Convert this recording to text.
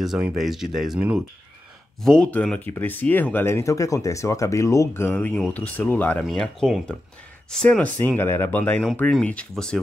Ao invés de 10 minutos. Voltando aqui para esse erro, galera, então o que acontece? Eu acabei logando em outro celular a minha conta. Sendo assim, galera, a Bandai não permite que você